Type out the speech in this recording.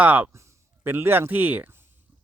เป็นเรื่องที่